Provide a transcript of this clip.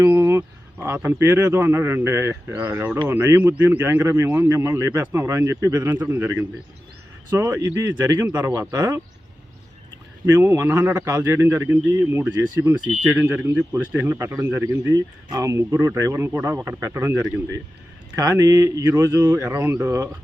అతని పేరేదో అన్నాడండి, ఎవడో నయీముద్దీన్ గ్యాంగ్రా మేము మిమ్మల్ని లేపేస్తాం రా అని చెప్పి బెదిరించడం జరిగింది. సో ఇది జరిగిన తర్వాత మేము 100 కాల్ చేయడం జరిగింది, 3 జేసీబీలు సీజ్ చేయడం జరిగింది, పోలీస్ స్టేషన్లో పెట్టడం జరిగింది, ముగ్గురు డ్రైవర్లను కూడా ఒకటి పెట్టడం జరిగింది. కానీ ఈరోజు అరౌండ్